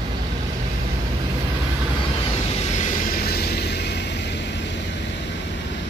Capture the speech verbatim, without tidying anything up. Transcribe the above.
(no speech)